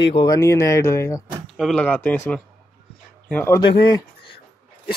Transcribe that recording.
ठीक होगा नहीं, ये नया ही रहेगा। अभी लगाते हैं इसमें। और देखो ये।